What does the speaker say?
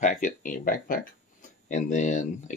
Pack it in your backpack, and then a